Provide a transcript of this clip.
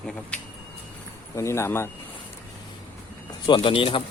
นะครับ ตัวนี้หนามาก ส่วนตัวนี้นะครับ